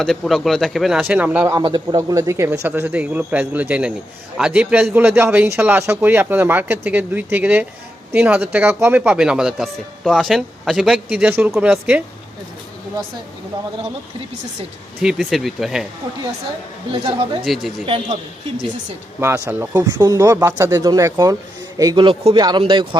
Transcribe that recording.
আমাদের প্রোডাক্টগুলো দেখাবেন। আসেন আমরা আমাদের প্রোডাক্টগুলো দেখে এবং সাথে সাথে এগুলো প্রাইসগুলো জেনে নিই। আর যে প্রাইসগুলো দেওয়া হবে ইনশাল্লাহ আশা করি আপনাদের মার্কেট থেকে 2 থেকে 3 হাজার টাকা কমে পাবেন আমাদের কাছে। তো আসেন আশিক ভাই, কী দিয়ে শুরু করবেন আজকে? এগুলো আছে, এগুলো আমাদের হলো 3 পিসের সেট। 3 পিসের ভিতর, হ্যাঁ। কোটি আছে, ব্লেজার হবে, জি জি জি প্যান্ট হবে, 3 পিসের সেট। মাশাআল্লাহ, খুব সুন্দর বাচ্চাদের জন্য এখন এইগুলো খুবই আরামদায়ক।